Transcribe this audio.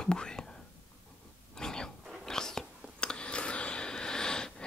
Bouffez. Mignon, merci.